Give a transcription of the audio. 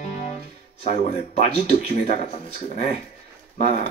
最後までバチッと決めたかったんですけどね。まあ。